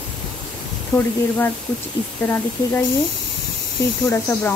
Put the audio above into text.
थोड़ी देर बाद कुछ इस तरह दिखेगा ये, फिर थोड़ा सा ब्राउन।